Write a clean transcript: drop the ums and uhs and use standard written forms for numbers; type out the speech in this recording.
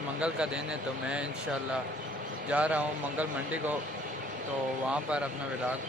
मंगल का दिन है, तो मैं इंशाल्लाह जा रहा हूँ मंगल मंडी को, तो वहाँ पर अपना व्लॉग।